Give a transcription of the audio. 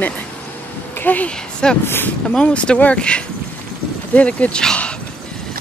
Okay, so I'm almost to work. I did a good job.